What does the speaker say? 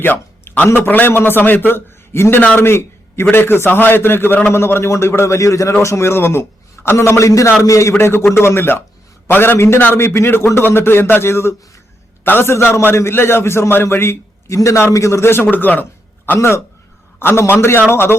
അന്ന് പ്രളയം വന്ന സമയത്ത് ഇന്ത്യൻ ആർമി ഇവിടേക്ക് സഹായത്തിനേക്ക് വരണമെന്ന് പറഞ്ഞുകൊണ്ട് ഇവിടെ വലിയൊരു ജനരോഷം ഉയർന്നു വന്നു. അന്ന് നമ്മൾ ഇന്ത്യൻ ആർമിയെ ഇവിടേക്ക് കൊണ്ടുവന്നില്ല. പകരം ഇന്ത്യൻ ആർമിയെ പിന്നീട് കൊണ്ടുവന്നിട്ട് എന്താ ചെയ്തത്? തഹസിൽദാർമാരും വില്ലേജ് ഓഫീസർമാരും വഴി ഇന്ത്യൻ ആർമിക്ക് നിർദ്ദേശം കൊടുക്കുകയാണ്. അന്ന് മന്ത്രിയാണോ അതോ